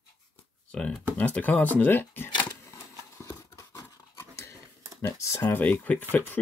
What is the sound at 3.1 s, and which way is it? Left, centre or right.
Horse, left.